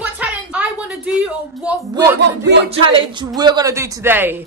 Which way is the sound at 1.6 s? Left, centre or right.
Centre.